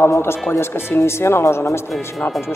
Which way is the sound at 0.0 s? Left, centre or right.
Left.